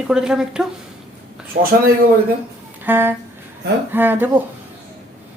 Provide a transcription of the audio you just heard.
করে দিলাম একটু। শশা নেই গো বাড়িতে? হ্যাঁ। হ্যাঁ। হ্যাঁ, দেবো।